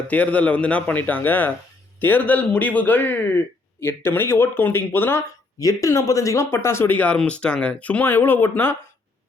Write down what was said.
தேர்தலில் வந்து என்ன பண்ணிட்டாங்க, தேர்தல் முடிவுகள் 8 மணிக்கு ஓட் கவுண்டிங் போதுன்னா 8:45க்கெலாம் பட்டாசு வெடிக்க ஆரம்பிச்சிட்டாங்க. சும்மா எவ்வளோ ஓட்டுனா